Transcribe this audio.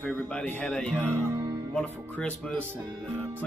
Everybody had a wonderful Christmas and